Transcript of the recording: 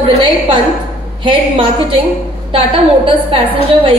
Vinay Pant, Head Marketing, Tata Motors Passenger Vehicle.